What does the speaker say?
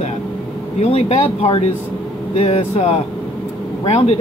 That. The only bad part is this rounded